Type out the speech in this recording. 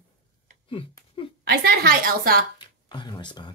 I said hi, Elsa. I don't respond.